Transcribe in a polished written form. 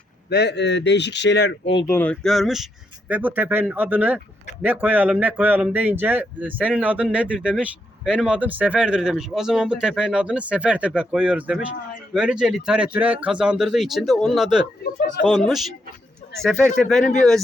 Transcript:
Ve değişik şeyler olduğunu görmüş ve bu tepenin adını ne koyalım ne koyalım deyince senin adın nedir demiş. Benim adım Sefer'dir demiş. O zaman bu tepenin adını Sefertepe koyuyoruz demiş. Böylece literatüre kazandırdığı için de onun adı konmuş. Sefertepe'nin bir